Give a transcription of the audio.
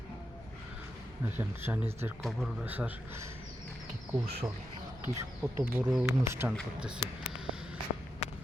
দেখেন চাইনিজদের কবর বেচার কি কৌশল, কি কত বড় অনুষ্ঠান করতেছে।